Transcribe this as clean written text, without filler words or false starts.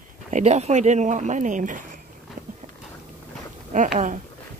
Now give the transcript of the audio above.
They definitely didn't want my name. Uh-uh.